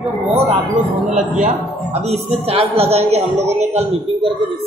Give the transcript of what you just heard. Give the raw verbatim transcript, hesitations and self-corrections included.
बहुत आक्रोश होने लग गया। अभी इसमें चार्ज लगाएंगे, हम लोगों ने कल मीटिंग करके।